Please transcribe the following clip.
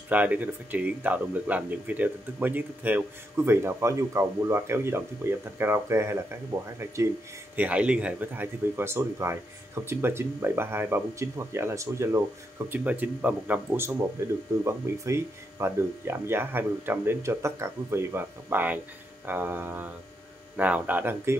Subscribe để kênh được phát triển, tạo động lực làm những video tin tức mới nhất tiếp theo. Quý vị nào có nhu cầu mua loa kéo di động, thiết bị âm thanh karaoke hay là các cái bộ hát livestream thì hãy liên hệ với Thái TV qua số điện thoại 0939 732 349 hoặc giả là số Zalo 0939 315 461 để được tư vấn miễn phí và được giảm giá 20% đến cho tất cả quý vị và các bạn nào đã đăng ký.